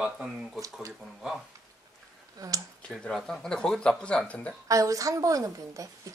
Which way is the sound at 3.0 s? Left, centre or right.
Centre.